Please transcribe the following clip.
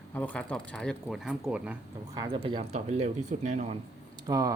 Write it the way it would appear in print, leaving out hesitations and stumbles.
ถ้าพ่อค้าตอบช้าอย่าโกรธห้ามโกรธนะแต่พ่อค้าจะพยายามตอบให้เร็วที่สุดแน่นอน ก็